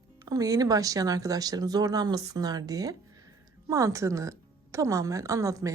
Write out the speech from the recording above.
Ama yeni başlayan arkadaşlarım zorlanmasınlar diye mantığını tamamen anlatmaya